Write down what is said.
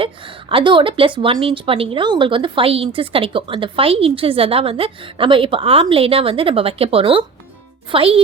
அதோட plus 1 inch பண்ணிங்கன்னா உங்களுக்கு வந்து 5 இன்ச்சஸ் கிடைக்கும். அந்த 5 இன்ச்சஸை தான் வந்து நம்ம இப்போ ஆர்ம் லைனாக வந்து நம்ம வைக்க போகிறோம். 5.